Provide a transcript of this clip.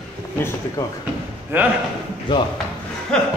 Миша, ты как? Я? Да.